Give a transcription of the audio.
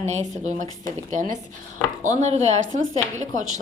Neyse duymak istedikleriniz. Onları duyarsınız sevgili koçlar.